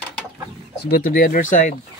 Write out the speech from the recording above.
Let's go to the other side.